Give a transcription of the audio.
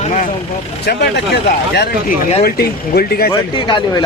100% guarantee. गोल्टी, गोल्टी काय चालू? गोल्टी खाली होईल.